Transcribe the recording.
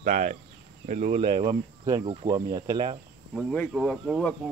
ตายไม่รู้เลยว่าเพื่อนกูกลัวเมียซะแล้ว มึงไม่กลัวกูว่ากู